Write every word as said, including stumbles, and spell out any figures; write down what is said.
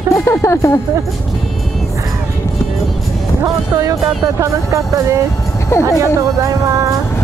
本当よかった、楽しかったです。ありがとうございます。